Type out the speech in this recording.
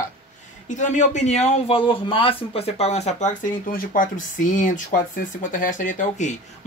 Então, na minha opinião, o valor máximo para ser pago nessa placa seria em torno de 400, 450 reais, estaria até ok.